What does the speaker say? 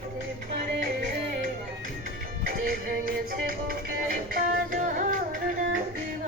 পারে যে ভেঙেছে বুকের পাঁজর।